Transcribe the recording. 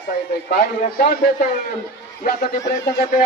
काय योगदान देता येईल यासाठी प्रयत्न करते.